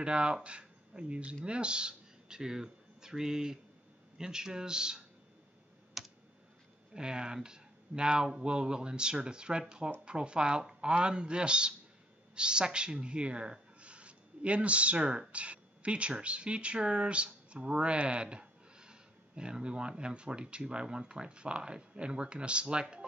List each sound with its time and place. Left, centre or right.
0.0 s speech: centre
6.0 s computer keyboard: centre
6.9 s speech: centre